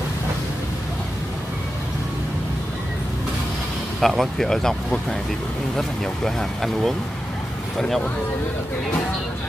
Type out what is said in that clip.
Dạ vâng, thì ở dọc khu vực này thì cũng rất là nhiều cửa hàng ăn uống, quán nhậu.